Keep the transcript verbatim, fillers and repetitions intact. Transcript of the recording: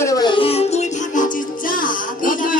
হ্যাঁ, তুই ফাঁকা আছিস, যা তুই।